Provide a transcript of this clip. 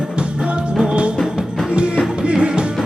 파도 깊이.